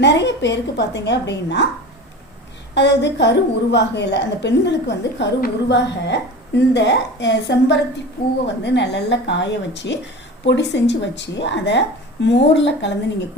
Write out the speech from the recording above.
நிறைய பேருக்கு பார்த்தீங்க அப்படின்னா, அதாவது கரு உருவாகலை, அந்த பெண்களுக்கு வந்து கரு உருவாக இந்த செம்பருத்தி பூவை வந்து நல்லா காய வச்சு பொடி செஞ்சு வச்சு அதை மோரில் கலந்து நீங்கள்